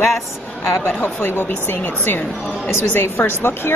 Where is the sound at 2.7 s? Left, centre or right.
Left.